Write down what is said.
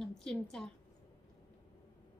น้ำจิ้มจ้ะ